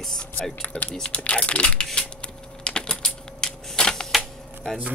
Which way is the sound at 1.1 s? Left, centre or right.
Left.